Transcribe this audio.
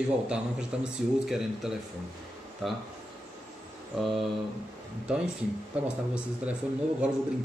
Voltar não, porque eu já estava ansioso querendo o telefone, tá? Então, enfim, para mostrar para vocês o telefone novo, agora eu vou brincar.